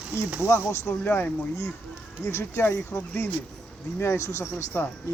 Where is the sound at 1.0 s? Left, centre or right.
Left.